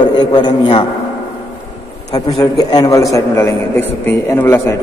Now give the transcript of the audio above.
और एक वायर हम यहाँ 5 साइड के एन वाला साइड में डालेंगे। देख सकते हैं एन वाला साइड।